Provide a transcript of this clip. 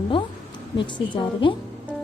Mixie ಜಾರಿಗೆ.